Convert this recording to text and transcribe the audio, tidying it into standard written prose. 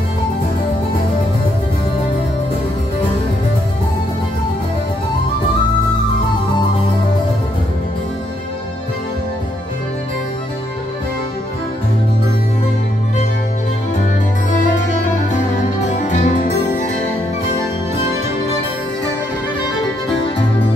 (no speech)